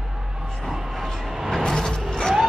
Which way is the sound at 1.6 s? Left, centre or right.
Centre.